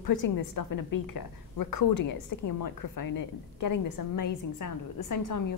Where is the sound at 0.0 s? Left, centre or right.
Left.